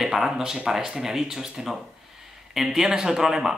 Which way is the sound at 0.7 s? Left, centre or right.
Centre.